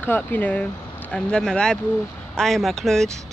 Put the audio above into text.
Up, you know, and read my Bible, iron my clothes.